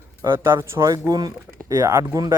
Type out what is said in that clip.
তার 6 গুণ 8 গুণ।